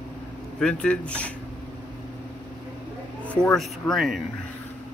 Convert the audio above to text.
Vintage forest green.